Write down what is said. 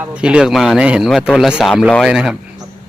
ที่เลือกมาเนี่ยเห็นว่าต้นละ300นะครับ